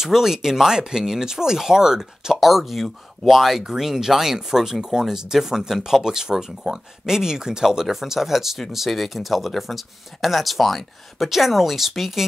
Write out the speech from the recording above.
It's really, in my opinion, it's really hard to argue why Green Giant frozen corn is different than Publix frozen corn. Maybe you can tell the difference. I've had students say they can tell the difference, and that's fine. But generally speaking,